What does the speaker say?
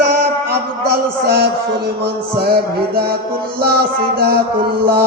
Abdal Saheb, Suleiman Saheb, Hidayatullah, Sidatullah.